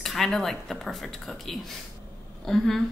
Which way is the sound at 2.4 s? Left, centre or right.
Centre.